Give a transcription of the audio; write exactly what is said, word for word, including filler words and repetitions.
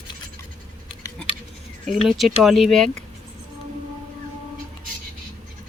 এগুলো হচ্ছে trolley bag.